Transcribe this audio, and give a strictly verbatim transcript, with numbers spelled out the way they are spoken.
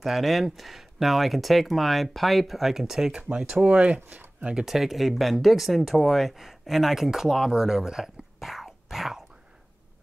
That in. Now I can take my pipe, I can take my toy, I could take a Bendixen toy, and I can clobber it over that. Pow, pow.